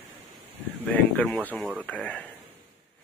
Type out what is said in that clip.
भयंकर मौसम हो रखा है।